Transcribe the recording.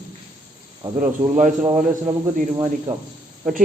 അത് റസൂലുള്ളാഹി സ്വല്ലല്ലാഹു അലൈഹി വസല്ലമക്ക് തീരുമാനിക്കാം. പക്ഷേ